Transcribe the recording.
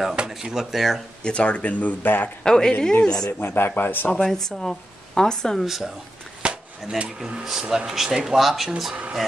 And if you look there, it's already been moved back. We Oh, it is? didn't do that. It went back by itself. All by itself. Awesome. So, and then you can select your staple options.